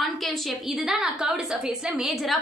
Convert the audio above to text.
Concave shape. இதுதான் நான் curved சர்ஃபேஸ்ல மேஜரா.